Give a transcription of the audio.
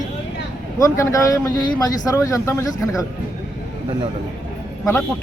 कोण खणगावे म्हणजे ही माझी सर्व जनता म्हणजेच खणगावे. धन्यवाद. मला कुठं.